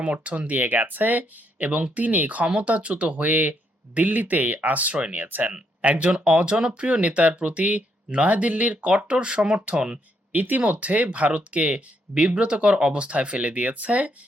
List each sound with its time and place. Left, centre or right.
0.0 s speech: right
5.5 s speech: right
10.3 s speech: right